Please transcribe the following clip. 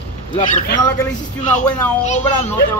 La persona a la que le hiciste una buena obra no te va